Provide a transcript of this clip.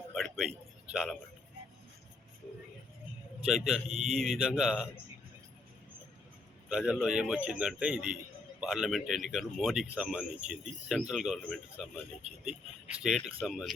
పడిపోయింది చాలా మటుకు. అయితే ఈ విధంగా ప్రజల్లో ఏమొచ్చిందంటే, ఇది పార్లమెంట్ ఎన్నికలు మోడీకి సంబంధించింది, సెంట్రల్ గవర్నమెంట్కి సంబంధించింది, స్టేట్కి సంబంధించింది.